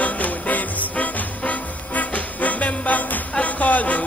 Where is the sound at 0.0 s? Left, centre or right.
Left.